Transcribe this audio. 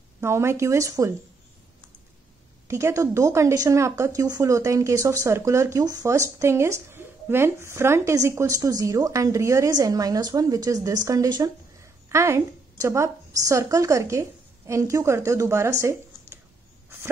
Now my queue is full. ठीक है, तो दो कंडीशन में आपका क्यू फुल होता है in case of circular queue. First thing is when front is equals to 0 and rear is n minus 1, which is this condition. And जब आप सर्कल करके NQ करते हो दोबारा से,